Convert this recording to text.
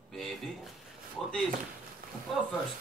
Maybe. What is it? Well, first.